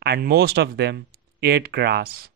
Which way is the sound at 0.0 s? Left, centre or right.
Right.